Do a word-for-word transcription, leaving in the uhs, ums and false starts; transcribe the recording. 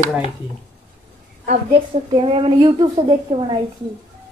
बनाई थी। आप देख सकते हैं, मैंने यूट्यूब से देख के बनाई थी।